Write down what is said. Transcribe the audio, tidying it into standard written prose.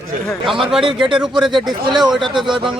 আমার বাড়ির গেটের উপরে যে ডিসপ্লে, ওইটাতে জয় বাংলা।